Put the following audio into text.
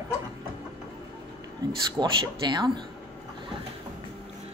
And squash it down.